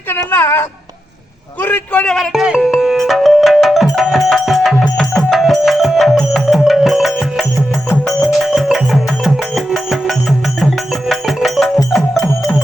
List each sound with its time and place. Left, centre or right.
0.1 s a sound: left
1.6 s a man's voice: left
2.3 s music: centre